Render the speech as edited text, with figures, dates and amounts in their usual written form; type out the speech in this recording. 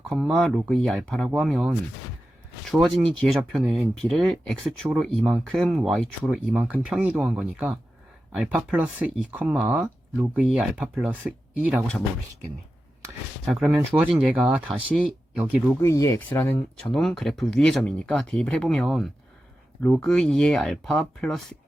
로그 2 알파라고 하면 주어진 이 D의 좌표는 B를 X축으로 이만큼, Y축으로 이만큼 평행이동한 거니까 알파 플러스 2, 로그 2 알파 플러스 2라고 잡아볼 수 있겠네. 자, 그러면 주어진 얘가 다시 여기 로그 2의 x라는 저놈 그래프 위의 점이니까 대입을 해보면 로그 2의 알파 플러스